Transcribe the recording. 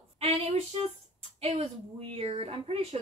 And it was just, it was weird. I'm pretty sure